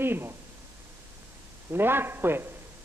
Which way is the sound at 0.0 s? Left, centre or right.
Right.